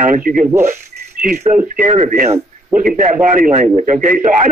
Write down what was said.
And she goes, look, she's so scared of him. Look at that body language, okay? So I